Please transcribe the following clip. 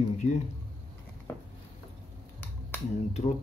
Aqui. Entrou.